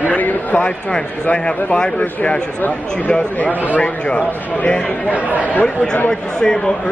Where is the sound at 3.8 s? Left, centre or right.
Left.